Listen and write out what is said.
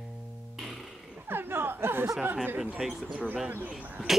I'm not. Or Southampton takes its revenge.